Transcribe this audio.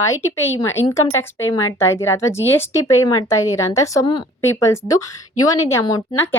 IT pay, income tax pay ಮಾಡ್ತಾ ಇದ್ದೀರಾ ಅಥವಾ GST pay ಮಾಡ್ತಾ ಇದ್ದೀರಾ ಅಂತ ಸಮ್ ಪೀಪಲ್ಸ್ದು ಯುವ ನಿಧಿ ಅಮೌಂಟ್ನ.